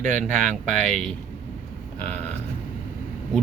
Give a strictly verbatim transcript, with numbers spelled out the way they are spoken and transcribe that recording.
เดินทางไป อ่า